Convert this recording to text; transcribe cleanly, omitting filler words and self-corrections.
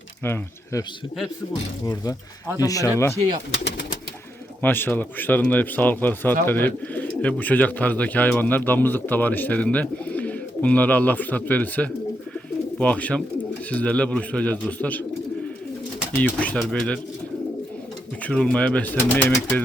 Evet, hepsi Hepsi burada. burada. İnşallah. Adamlar hep şey yapmış. Maşallah kuşların da hep sağlıkları, saatleri hep uçacak tarzdaki hayvanlar. Damızlık da var işlerinde. Bunları Allah fırsat verirse bu akşam sizlerle buluşturacağız dostlar. İyi kuşlar beyler. Uçurulmaya, beslenmeye, emek verilmeye.